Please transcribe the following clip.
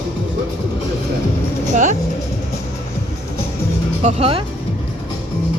А? Ага.